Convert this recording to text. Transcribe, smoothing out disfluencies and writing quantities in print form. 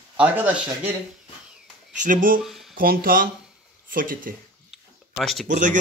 Arkadaşlar gelin. Şimdi bu kontağın soketi. Açtık. Burada.